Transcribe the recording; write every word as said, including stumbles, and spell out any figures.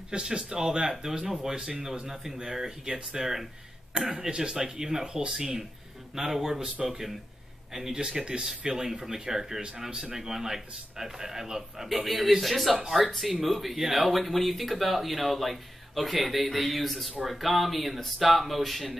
Just, just all that. There was no voicing. There was nothing there. He gets there, and it's just like even that whole scene, not a word was spoken, and you just get this feeling from the characters. And I'm sitting there going like, this. I, I, I love. I'm loving every It, it, it's just an second of this. artsy movie, you Yeah. know? When, when you think about, you know, like, okay, they, they use this origami and the stop motion.